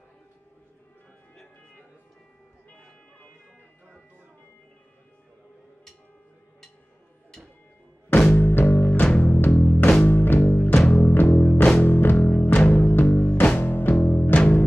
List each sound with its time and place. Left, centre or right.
8.3 s music: left
13.6 s music: left